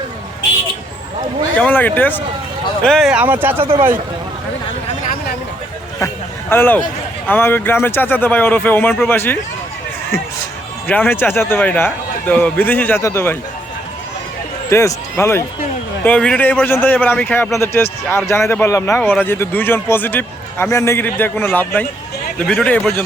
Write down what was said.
কেমন লাগে টেস্ট? এই আমার চাচা তো ভাই, আরে লাও, আমার গ্রামের চাচাতো ভাই ওরফে ওমান প্রবাসী, গ্রামের চাচাতো ভাই না তো বিদেশি চাচাতো ভাই। টেস্ট ভালোই। তো ভিডিওটা এই পর্যন্ত। এবার আমি খাই, আপনাদের টেস্ট আর জানাতে পারলাম না, ওরা যেহেতু দুইজন পজিটিভ, আমি আর নেগেটিভ দিয়ে কোনো লাভ নাই। তো ভিডিওটা এই পর্যন্ত।